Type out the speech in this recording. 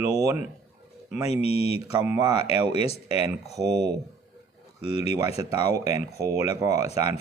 โล้น ไม่มีคำว่า LS and Co คือ Levi Strauss and Co แล้วก็ San